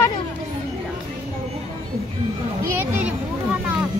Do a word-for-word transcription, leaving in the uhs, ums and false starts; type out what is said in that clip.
없습니다. 이 애들이 뭘 하나.